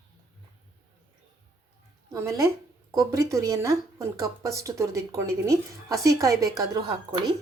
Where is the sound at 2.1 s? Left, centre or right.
Centre.